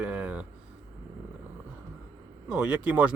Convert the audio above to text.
Ну, які можна.